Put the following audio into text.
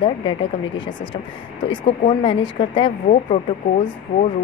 The data communication system. तो इसको कौन मैनेज करता है? वो प्रोटोकॉल्स, वो।